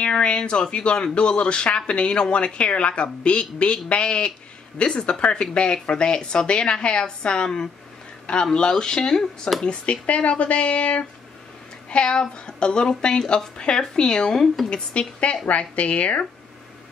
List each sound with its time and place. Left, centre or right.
0.2 s speech: left
9.7 s speech: left
14.7 s speech: left